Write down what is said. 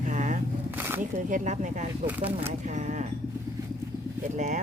ค่ะนี่คือเคล็ดลับในการปลูกต้นไม้ค่ะ เสร็จแล้ว